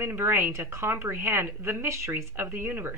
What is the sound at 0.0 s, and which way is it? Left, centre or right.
A woman's voice, right.